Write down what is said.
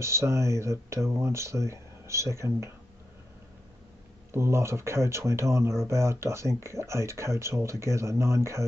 Say that once the second lot of coats went on, there are about, I think, 8 coats altogether, 9 coats.